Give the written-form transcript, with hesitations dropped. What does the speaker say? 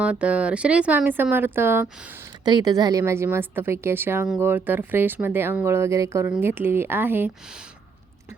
तर श्री स्वामी समर्थ. तर इथं झाली माझी मस्तपैकी अशी आंघोळ. तर फ्रेशमध्ये आंघोळ वगैरे करून घेतलेली आहे.